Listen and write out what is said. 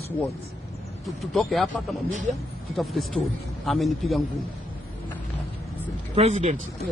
Words. Tutoke hapa kama media tutafute story. Amenipiga ngumi. President.